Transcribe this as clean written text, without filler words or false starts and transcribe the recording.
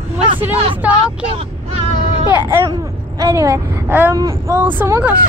Listening was talking. Yeah, anyway, well, someone got